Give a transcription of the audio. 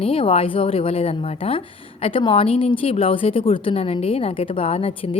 Voice over ఇవ్వలేదన్నమాట. అయితే morning నుంచి ఈ బ్లౌజ్ అయితే కుడుతున్నానండి. నాకైతే బాగా నచ్చింది.